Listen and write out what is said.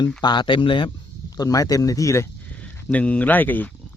ป่าเต็มเลยครับ ต้นไม้เต็มในที่เลย1 ไร่กับอีก